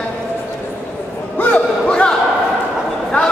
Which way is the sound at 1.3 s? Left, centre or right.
Centre.